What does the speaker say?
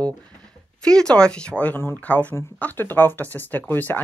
Viel zu häufig für euren Hund kaufen. Achtet drauf, dass es der Größe